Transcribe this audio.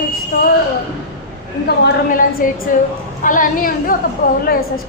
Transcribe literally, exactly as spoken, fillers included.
సీడ్స్తో ఇంకా water melon seeds అలా అన్నీ ఉండి ఒక బౌల్లో వేసేసుకో.